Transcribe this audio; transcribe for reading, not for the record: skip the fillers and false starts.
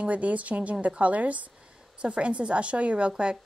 With these, changing the colors. So for instance, I'll show you real quick.